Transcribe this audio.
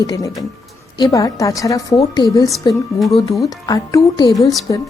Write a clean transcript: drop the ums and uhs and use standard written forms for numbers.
কেটে নেবেন। এবার তাছাড়া 4 টেবিল স্পুন গুঁড়ো দুধ আর 2 টেবিল স্পুন।